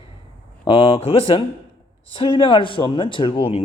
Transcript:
그것은 설명할 수 없는 즐거움인.